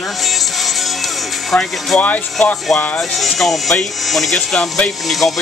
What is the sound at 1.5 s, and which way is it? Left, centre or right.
Music, centre.